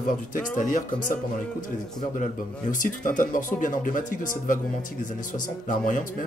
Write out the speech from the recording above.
Avoir du texte à lire comme ça pendant l'écoute et la découverte de l'album. Mais aussi tout un tas de morceaux bien emblématiques de cette vague romantique des années 60, larmoyante même.